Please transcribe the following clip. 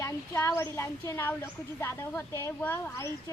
त्यांच्या वडिलांचे नाव लखुजी जाधव होते व आईचे.